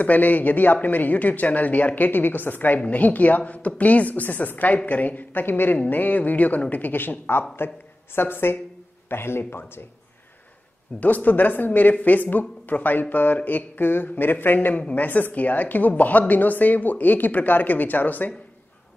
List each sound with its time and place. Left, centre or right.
0.0 s a woman's voice: left
11.0 s a woman's voice: left
14.8 s a woman's voice: left